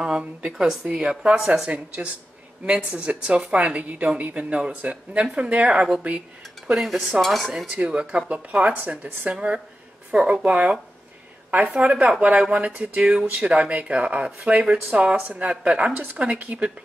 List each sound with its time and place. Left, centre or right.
0.2 s a woman's voice: right
6.7 s speech: centre
7.7 s speech: right
11.8 s speech: centre